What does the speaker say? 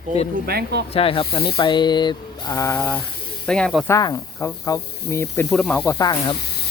Go to Bangkok. ใช่ครับอันนี้ไปงานก่อสร้างเขามีเป็นผู้รับเหมาก่อสร้างครับ